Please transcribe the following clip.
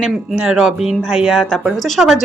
রবিন ভাইয়া, তারপরে হচ্ছে সবার।